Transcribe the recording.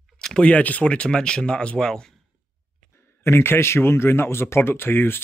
But yeah, just wanted to mention that as well. And in case you're wondering, that was a product I used